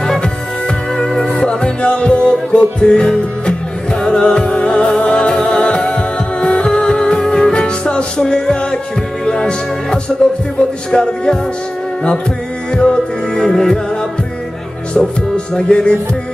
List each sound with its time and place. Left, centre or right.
0.0 s music: centre
12.7 s music: centre
15.0 s music: centre